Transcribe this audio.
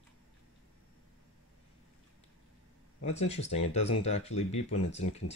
Well, that's interesting. It doesn't actually beep when it's in continuous.